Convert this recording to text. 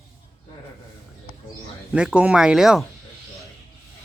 ในกรงใหม่เร็ว